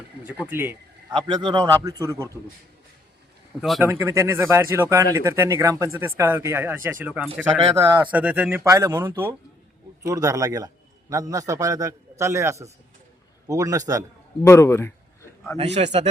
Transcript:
म्हणजे कुठली आहे. आपल्यातून राहून आपली चोरी करतो तो. किंवा कमीत कमी त्यांनी जर बाहेरची लोक आणली तर त्यांनी ग्रामपंचायतीस कळावं की अशी अशी लोक आमच्याकडे सकाळी आता सदस्यांनी पाहिलं म्हणून तो चोर धरला गेला. ना नसता पाहिलं तर चाललंय असंच, उघड नसतं आलं. बरोबर आहे. आणि शिवाय.